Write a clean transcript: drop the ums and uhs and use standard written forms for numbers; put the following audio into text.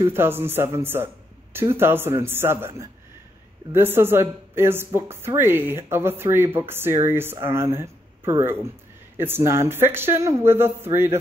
2007. This is book 3 of a 3-book series on Peru. It's nonfiction with a 3 to